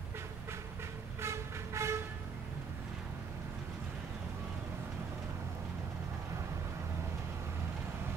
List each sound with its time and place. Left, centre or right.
1.2 s vehicle: right